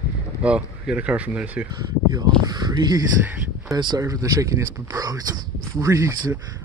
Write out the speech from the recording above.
Oh, I got a car from there too. Yo, I'm freezing. Sorry for the shakiness, but bro, it's freezing.